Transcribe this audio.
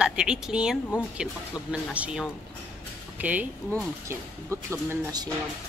تعيت لين ممكن اطلب منها شي يوم، okay، ممكن بطلب منها شي يوم.